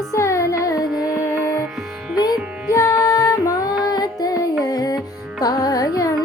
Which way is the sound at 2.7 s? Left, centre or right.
Left.